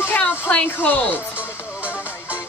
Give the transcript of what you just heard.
Count plank hold.